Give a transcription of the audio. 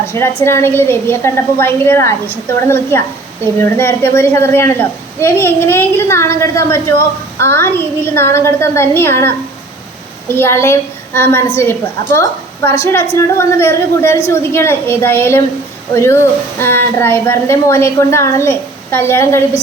വർഷയുടെ അച്ഛനാണെങ്കിൽ രവിയെ കണ്ടപ്പോൾ ഭയങ്കര ആവേശത്തോടെ നിൽക്കുക. രവിയോട് നേരത്തെ മുതൽ ശത്രുതയാണല്ലോ. രവി എങ്ങനെയെങ്കിലും നാണം കെടുത്താൻ പറ്റുമോ ആ രീതിയിൽ നാണം കെടുത്താൻ തന്നെയാണ് ഇയാളുടെയും മനസ്സിലിരിപ്പ്. അപ്പോൾ വർഷയുടെ അച്ഛനോട് വന്ന് വേറൊരു കൂട്ടുകാരൻ ചോദിക്കുകയാണ്, ഏതായാലും ഒരു ഡ്രൈവറിന്റെ മോനെ കൊണ്ടാണല്ലേ കല്യാണം കഴിപ്പിച്ചത്.